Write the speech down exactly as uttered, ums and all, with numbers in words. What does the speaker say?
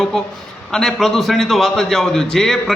લોકો અને પ્રદૂષણની તો વાત જ જવા દો. જે.